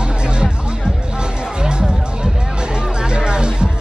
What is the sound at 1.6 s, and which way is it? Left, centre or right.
Music, right.